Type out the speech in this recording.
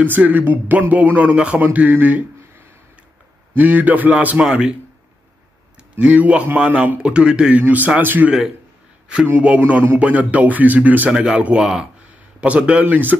Série bu bon boobu noonu nga xamante ni ñi ñuy def lancement bi, ñu ngi wax maanaam autorités yi ñu censurer film boobu noonu mu bañ a daw fii ci biir Sénégal quoi, parce que doyal nañ sëkk.